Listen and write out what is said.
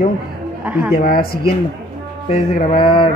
Y te va siguiendo. Puedes grabar.